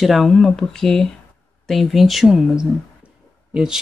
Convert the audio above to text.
Tirar uma porque tem 21, né? Eu